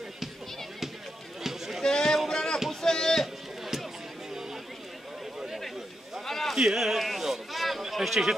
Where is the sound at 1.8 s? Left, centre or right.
Centre.